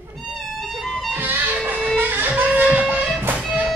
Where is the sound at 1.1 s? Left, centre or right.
Right.